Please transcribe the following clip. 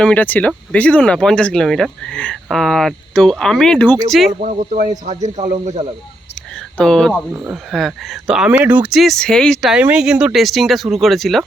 Kilometre ছিল, বেশি দূর না, 50 কিলোমিটার। আর তো আমি ঢুকছি, কল্পনা করতে পারিনি সাতজন কালঙ্গ চালাবে। তো হ্যাঁ, তো আমি ঢুকছি সেই টাইমেই কিন্তু টেস্টিংটা শুরু করেছিল।